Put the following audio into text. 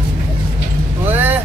ओए।